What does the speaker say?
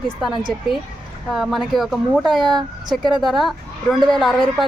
ఇస్తానని చెప్పి మనకి ఒక మూట చక్కెర ధర 2060 రూపాయలు.